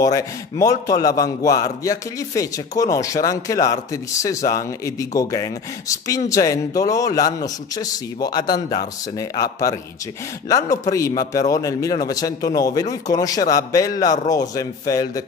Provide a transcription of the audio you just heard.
Molto all'avanguardia che gli fece conoscere anche l'arte di Cézanne e di Gauguin, spingendolo l'anno successivo ad andarsene a Parigi. L'anno prima, però, nel 1909, lui conoscerà Bella Rosenfeld,